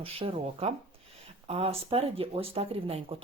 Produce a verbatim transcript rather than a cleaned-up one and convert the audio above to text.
Широка, а спереді ось так рівненько.